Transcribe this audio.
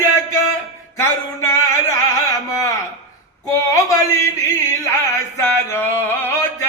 కరుణారామ Komali Neela Saroja.